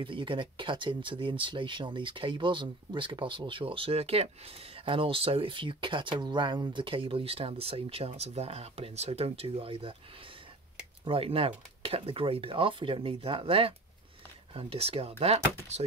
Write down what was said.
That you're going to cut into the insulation on these cables and risk a possible short circuit. And also, if you cut around the cable, you stand the same chance of that happening, so don't do either. Right, now cut the grey bit off, we don't need that there, and discard that. So